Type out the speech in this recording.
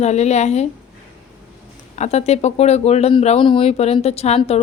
झालेले आहे. आता ते पकोडे गोल्डन ब्राऊन होईपर्यंत छान तळून.